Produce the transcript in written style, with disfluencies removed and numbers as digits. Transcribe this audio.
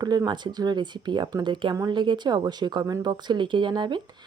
পটলের মাছের ঝোলের রেসিপি আপনাদের কেমন লেগেছে অবশ্যই কমেন্ট বক্সে লিখে জানাবেন।